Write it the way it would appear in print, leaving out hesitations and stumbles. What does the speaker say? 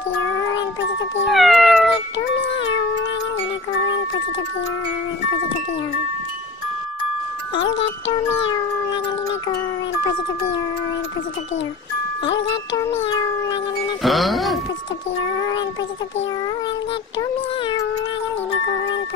Pío, el pollito pío, el gato miau, la gallina co, el pollito pío, el pollito pío. El gato miau, la gallina co, el pollito pío, el pollito pío. El gato miau, la gallina co, el pollito pío, el pollito pío, el gato miau, la gallina co, el.